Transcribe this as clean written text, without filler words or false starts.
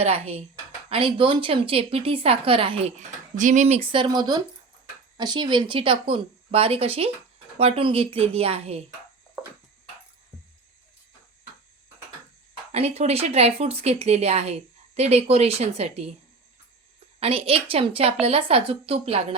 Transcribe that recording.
आहे आणि 2 चमचे पिठी साखर आहे, जी मी मिक्सरमधून अशी वेलची टाकून बारीक अशी वाटून घेतलेली आहे. आणि थोडेसे ड्रायफ्रूट्स घेतलेले आहेत ते डेकोरेशनसाठी. आणि 1 चमचा आपल्याला साजूक तूप लागणार.